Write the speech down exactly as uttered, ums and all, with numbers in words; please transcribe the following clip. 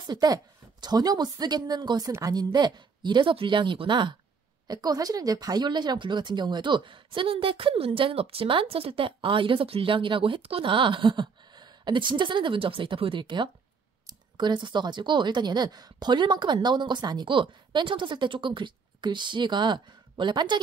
썼을 때 전혀 못 쓰겠는 것은 아닌데 이래서 불량이구나 했고, 사실은 이제 바이올렛이랑 블루 같은 경우에도 쓰는데 큰 문제는 없지만 썼을 때 아, 이래서 불량이라고 했구나. 근데 진짜 쓰는데 문제 없어요. 이따 보여드릴게요. 그래서 써가지고 일단 얘는 버릴 만큼 안 나오는 것은 아니고 맨 처음 썼을 때 조금 글, 글씨가 원래 반짝이.